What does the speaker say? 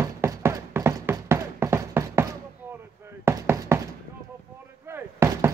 Hey, hey. Kom op voor de twee. Kom op voor de twee.